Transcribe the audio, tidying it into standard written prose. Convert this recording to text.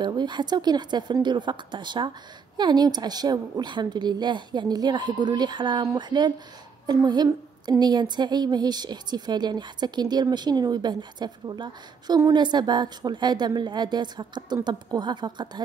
حتى وكي نحتفل نديرو فقط عشاء يعني ونتعشاو والحمد لله. يعني اللي راح يقولوا لي حرام وحلال، المهم النية نتاعي ماهيش احتفال، يعني حتى كي ندير ماشي ننوي باه نحتفل ولا شو مناسبة، شغل عادة من العادات فقط نطبقوها فقط.